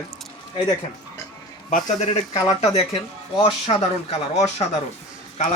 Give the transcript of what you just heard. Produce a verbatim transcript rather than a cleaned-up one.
এই দেখেন বাচ্চাদের এটা কালারটা দেখেন, অসাধারণ কালার, অসাধারণ। কালার।